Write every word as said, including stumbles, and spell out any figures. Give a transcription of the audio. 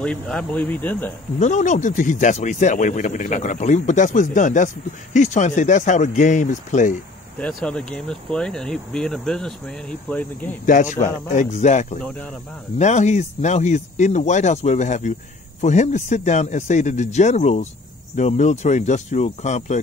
Believe, I believe he did that. No, no, no. He, that's what he said. Wait, wait, we're not going to believe it. But that's what's done. That's he's trying to say. That's how the game is played. That's how the game is played, and he, being a businessman, he played the game. No That's right. Exactly. No doubt about it. Now he's now he's in the White House, whatever have you. For him to sit down and say that the generals, the military-industrial complex.